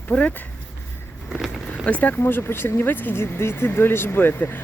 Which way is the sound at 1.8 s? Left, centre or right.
Left.